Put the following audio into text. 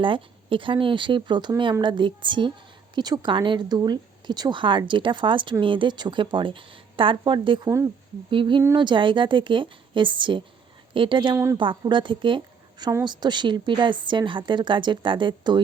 এখানে এসেই প্রথমে আমরা দেখছি কিছু কানের দুল, কিছু হার, যেটা ফার্স্ট মেয়েদের চোখে পড়ে। তারপর দেখুন বিভিন্ন জায়গা থেকে এসছে। এটা যেমন বাঁকুড়া থেকে সমস্ত শিল্পীরা এসছেন হাতের কাজের তাদের তৈরি।